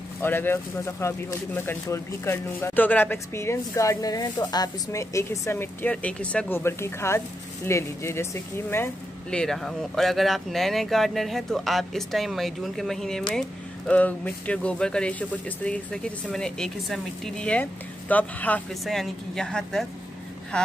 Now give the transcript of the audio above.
और अगर थोड़ा सा ख़राबी होगी तो मैं कंट्रोल भी कर लूँगा। तो अगर आप एक्सपीरियंस गार्डनर हैं तो आप इसमें एक हिस्सा मिट्टी और एक हिस्सा गोबर की खाद ले लीजिए, जैसे कि मैं ले रहा हूँ। और अगर आप नए नए गार्डनर हैं तो आप इस टाइम मई जून के महीने में मिट्टी और गोबर का रेशियो कुछ इस तरीके से रखिए, जैसे मैंने एक हिस्सा मिट्टी ली है तो आप हाफ हिस्सा यानी कि यहाँ तक।